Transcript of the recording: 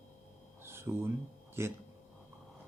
07.